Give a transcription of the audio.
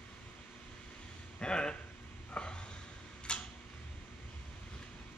All right.